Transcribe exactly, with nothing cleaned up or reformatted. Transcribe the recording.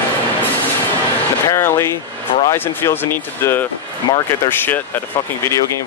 And apparently, Verizon feels the need to, to market their shit at a fucking video game.